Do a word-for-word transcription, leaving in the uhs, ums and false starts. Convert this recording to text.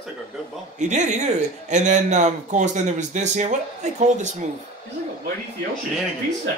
Took a good bump. He did, he did. And then, um, of course, then there was this here. What do they call this move? He's like a white Ethiopian. Shenanigans.